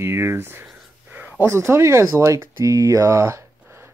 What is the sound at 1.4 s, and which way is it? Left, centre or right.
Speech, right.